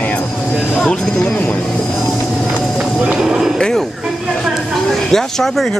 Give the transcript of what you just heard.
Go look at the lemon one. Ew. They have strawberry here.